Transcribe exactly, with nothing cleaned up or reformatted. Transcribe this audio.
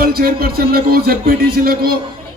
చైర్పర్సన్లకు, జెడ్పీటీసీలకు.